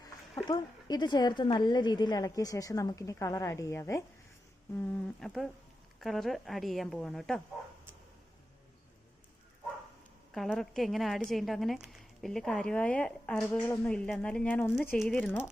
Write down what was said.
അപ്പോൾ ഇത് ചേർത്ത് നല്ല രീതിയിൽ ഇളക്കിയ ശേഷം നമുക്കിനി കളർ ആഡ് ചെയ്യാവേ. അപ്പോൾ കളറ് ആഡ് ചെയ്യാൻ പോവാണ് കേട്ടോ. കളറൊക്കെ എങ്ങനെ ആഡ് ചെയ്യേണ്ട അങ്ങനെ വലിയ കാര്യമായ അറിവുകളൊന്നും ഇല്ല. എന്നാലും ഞാൻ ഒന്ന് ചെയ്തിരുന്നു.